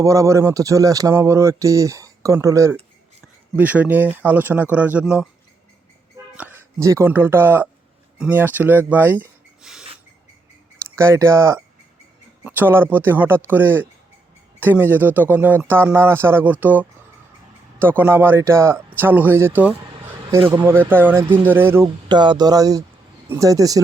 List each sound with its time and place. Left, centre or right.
0.0 s speech: centre
6.3 s speech: centre
10.9 s speech: centre